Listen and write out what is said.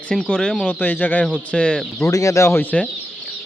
Vaccine করে মূলত এই জায়গায় হচ্ছে ব্রুডিংয়ে দেওয়া হয়েছে।